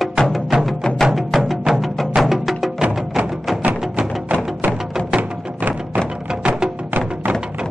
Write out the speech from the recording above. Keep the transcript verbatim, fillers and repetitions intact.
(no speech)